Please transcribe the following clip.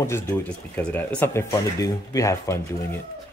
Just do it just because of that. It's something fun to do. We have fun doing it.